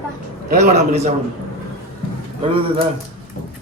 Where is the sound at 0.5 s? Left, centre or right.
Right.